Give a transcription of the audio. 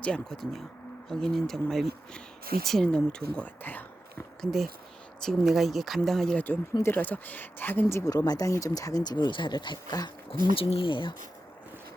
쉽지 않거든요. 여기는 정말 위치는 너무 좋은 것 같아요. 근데 지금 내가 이게 감당하기가 좀 힘들어서 작은 집으로, 마당이 좀 작은 집으로 이사를 갈까 고민 중이에요.